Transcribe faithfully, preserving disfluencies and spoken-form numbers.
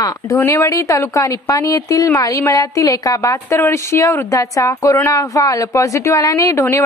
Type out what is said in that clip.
ढोणेवाडी तालुका निपाणी येथील माळीमळ्यातील एका बहात्तर वर्षीय वृद्धाचा कोरोना अहवाल पॉझिटिव्ह आल्याने ढोणेवाडी.